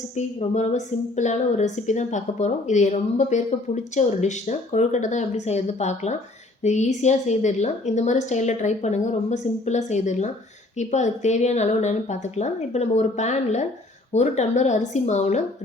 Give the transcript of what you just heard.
Recipe ரொம்ப ரொம்ப சிம்பிளான ஒரு ரெசிபி தான் பார்க்க போகிறோம். இது ரொம்ப பேருக்கு பிடிச்ச ஒரு டிஷ் தான். கொழுக்கட்டை தான் எப்படி செய்யறது பார்க்கலாம். இது ஈஸியாக செய்திடலாம். இந்த மாதிரி ஸ்டைலில் ட்ரை பண்ணுங்கள், ரொம்ப சிம்பிளாக செய்திடலாம். இப்போ அதுக்கு தேவையான அளவு என்னென்னு பார்த்துக்கலாம். இப்போ நம்ம ஒரு பேனில் ஒரு டம்ளர் அரிசி மாவுனா